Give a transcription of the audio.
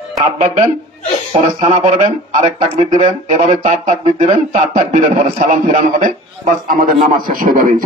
হাত বাঁধবেন, পরে সানা পড়বেন, আরেক তাকবীর দিবেন, এভাবে চার তাকবীর দিবেন। চার তাকবীরের পরে সালাম ফিরানো হবে, বাস আমাদের নামাজ শেষ হয়ে যাবে।